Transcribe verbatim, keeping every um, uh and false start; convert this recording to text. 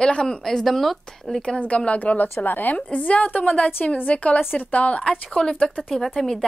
יהיה לכם הזדמנות להיכנס גם להגרלות שלהם. זהו טומודאצ'ים, זה כל הסרטון. אל תשכחו לבדוק את התיבת המידע.